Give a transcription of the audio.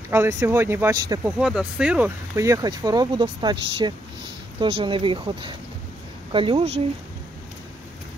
Але сьогодні, бачите, погода сиро, поїхати хворобу достати ще теж не виход. Калюжі.